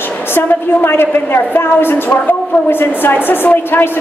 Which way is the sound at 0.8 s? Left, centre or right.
Left.